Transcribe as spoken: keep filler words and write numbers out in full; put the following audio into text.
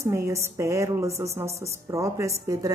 Meias pérolas, as nossas próprias pedras.